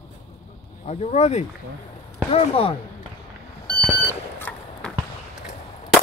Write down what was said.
Are you ready? Stand by.